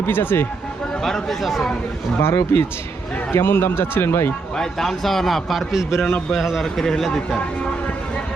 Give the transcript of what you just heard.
Piece আছে? 12 piece আছে। 12 piece. কেমন দাম চাচ্ছিলেন ভাই? ভাই দাম চাওয়া না, পার পিস 92,000 করে হলে দিতে হবে।